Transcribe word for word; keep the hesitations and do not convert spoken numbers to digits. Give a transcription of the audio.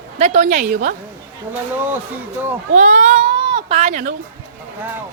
ได้ตัวใหญ่อยู่ปะ ตัวละโลสี่ตัว โอ้ปลาอย่างลุง ข้าว.